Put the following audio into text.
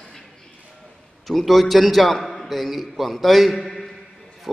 Chúng tôi trân trọng đề nghị Quảng Tây.